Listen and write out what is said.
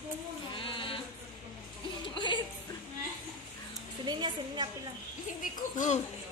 Silinya, silinya pila. Hindi ko.